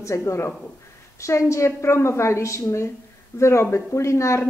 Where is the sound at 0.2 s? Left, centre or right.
Left.